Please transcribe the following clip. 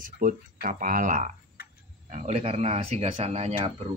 Disebut kapala. Nah, oleh karena singgasananya